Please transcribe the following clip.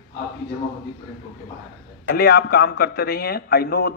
आपकी जमाबंदी प्रिंट होके बाहर आ जाए। पहले आप काम करते रहे हैं, I know.